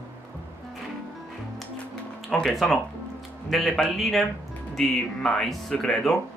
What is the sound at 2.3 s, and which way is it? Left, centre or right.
Speech, centre.